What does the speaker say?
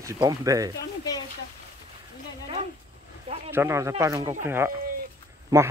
Tsis paub npe. Tsob no paj zoo nkauj kawg os.